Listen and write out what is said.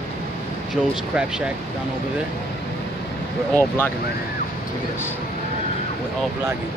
Joe's Crab Shack down over there. We're all vlogging right now. Look at this. We're all vlogging.